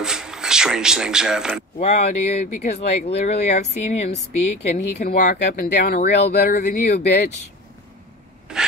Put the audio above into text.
Strange things happen. Wow, dude, because, like, literally I've seen him speak and he can walk up and down a rail better than you, bitch.